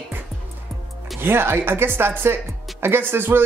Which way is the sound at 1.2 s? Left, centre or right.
Right.